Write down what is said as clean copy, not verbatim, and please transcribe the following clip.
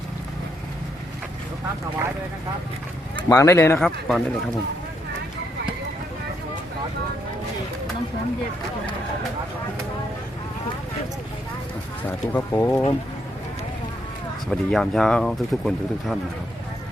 วางได้เลยนะครับวางได้เลยครับผม สาธุครับผม สวัสดียามเช้าทุกๆคนทุกๆท่านนะครับ